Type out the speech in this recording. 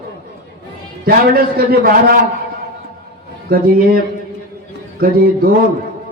त्यावेळेस कधी 12, कधी 1, कधी 2.